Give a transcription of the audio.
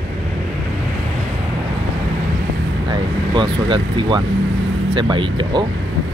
Đây, Volkswagen Tiguan, xe 7 chỗ.